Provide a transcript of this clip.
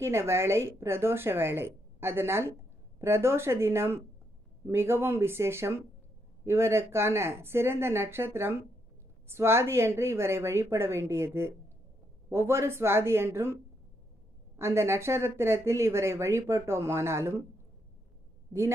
வேளை பிரதோஷ வேளை. அதனால் பிரதோஷ தினம் மிகவும் விசேஷம். இவருக்கான சிறந்த நட்சத்திரம் சுவாதி என்று இவரை வழிபட வேண்டியது. ஒவ்வொரு சுவாதி என்றும் அந்த நட்சத்திரத்தில் இவரை வழிபட்டோமானாலும்.